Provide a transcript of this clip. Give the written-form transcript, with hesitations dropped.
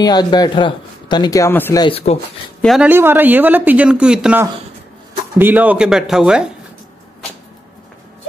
आज बैठ रहा, पता नहीं क्या मसला है इसको। यार अली हमारा ये वाला पिजन क्यों इतना ढीला होके बैठा हुआ है?